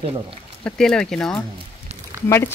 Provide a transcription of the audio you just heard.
வரும். பத்தியில வைக்கணும். மடிச்சு.